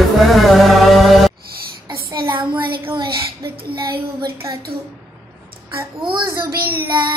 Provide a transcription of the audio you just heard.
Assalamu alaikum wa rahmatullahi wa barakatuh. A'udhu billahi.